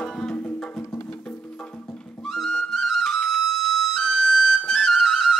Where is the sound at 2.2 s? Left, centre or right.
Centre.